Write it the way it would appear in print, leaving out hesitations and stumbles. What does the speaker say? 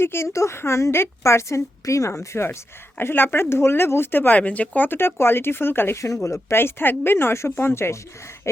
কিন্তু 100% premium viewers. আসলে আপনারা ধরলে বুঝতে পারবেন যে কতটা কোয়ালিটিফুল কালেকশনগুলো। প্রাইস থাকবে 950।